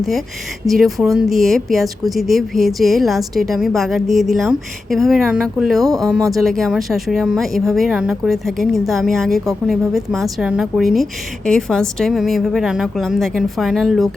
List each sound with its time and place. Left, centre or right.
0.6 s speech: centre
5.8 s speech: centre
6.3 s speech: centre